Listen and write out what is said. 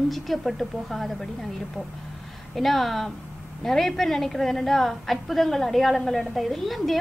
வஞ்சிக்கப்பட்டு போகாதபடி நாங்கள் இருப்போம். ஏன்னா நிறைய பேர் நினைக்கிறது என்னடா, அற்புதங்கள் அடையாளங்கள் நடந்தால் இதெல்லாம்.